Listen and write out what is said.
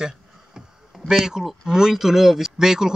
Veículo muito novo, veículo.